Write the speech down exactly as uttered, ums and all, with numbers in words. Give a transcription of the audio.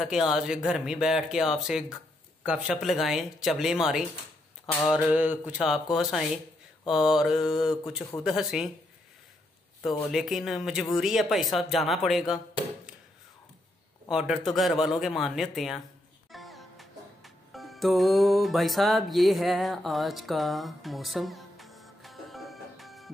कि आज घर में बैठ के आपसे गपशप लगाएं, चबले मारें और कुछ आपको हंसाएं और कुछ खुद हंसें। तो लेकिन मजबूरी है भाई साहब, जाना पड़ेगा। ऑर्डर तो घर वालों के मानने होते हैं। तो भाई साहब ये है आज का मौसम।